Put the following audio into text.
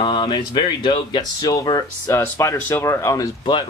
And it's very dope. Got silver, spider silver on his butt.